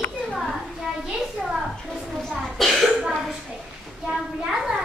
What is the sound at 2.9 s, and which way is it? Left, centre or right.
Cough, centre.